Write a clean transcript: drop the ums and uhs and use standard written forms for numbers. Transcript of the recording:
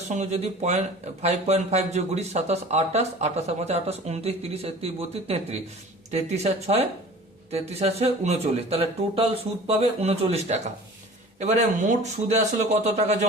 সঙ্গে যদি 5.5 যোগ করি, 27, 28, 28 আর 5 28, 29, 30, 31, 32, 33, 33 আর 6, 33 আর 6 39। তাহলে টোটাল সুদ পাবে 39 টাকা। এবারে মোট সুদে আসলে কত টাকা?